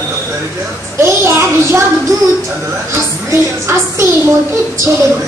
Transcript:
এই এক জগ দুধ আস্তে আস্তে এর মধ্যে ঝেড়ে।